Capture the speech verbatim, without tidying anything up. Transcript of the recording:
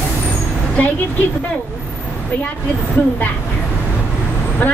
Now you get to keep the bowl, but you have to give the spoon back. When